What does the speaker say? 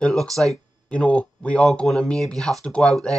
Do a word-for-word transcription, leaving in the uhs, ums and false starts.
It looks like, you know, we are going to maybe have to go out there.